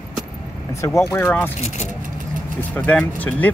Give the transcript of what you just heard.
And so what we're asking for is for them to live.